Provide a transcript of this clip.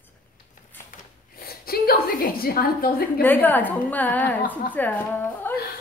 신경 쓰게 하나 더 생겼네. 내가 정말 진짜.